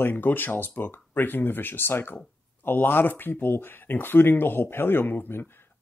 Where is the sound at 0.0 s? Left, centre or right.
Left.